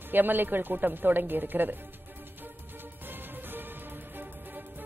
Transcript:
எம்எல்ஏக்கள் கூட்டம் தொடங்கியிருக்கிறது.